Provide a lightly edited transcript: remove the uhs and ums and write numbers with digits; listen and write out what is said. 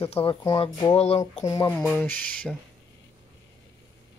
Eu tava com a gola com uma mancha.